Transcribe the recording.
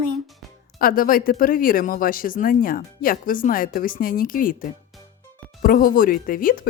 А давайте перевіримо ваші знання, як ви знаєте весняні квіти. Проговорюйте відповідь.